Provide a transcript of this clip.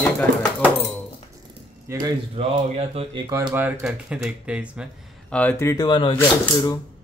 ये कर रहा है। ओ ये गाइस ड्रॉ हो गया, तो एक और बार करके देखते हैं इसमें। 3 2 1 हो जाए शुरू।